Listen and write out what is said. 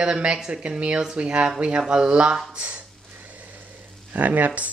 Other Mexican meals we have. We have a lot. I'm gonna have to